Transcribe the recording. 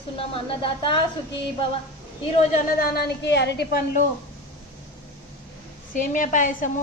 అన్నదాత సుఖీ భవ. ఈరోజు అన్నదానానికి అరటి పండ్లు, సేమియా పాయసము.